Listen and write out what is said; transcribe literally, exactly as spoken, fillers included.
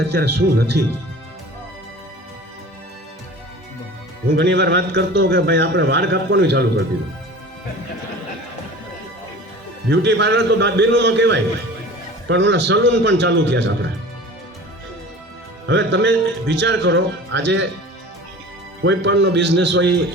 અત્યારે શું નથી? હું ઘણી વાર વાત કરતો કે ભાઈ, આપણે વાળ કાપવાનું ચાલુ કરી દીધું. બ્યુટી પાર્લર તો બા- બહેનોમાં કહેવાય, પણ ઓલા સલૂન પણ ચાલુ થયા છે આપણા. હવે તમે વિચાર કરો, આજે કોઈ પણનો બિઝનેસ હોય.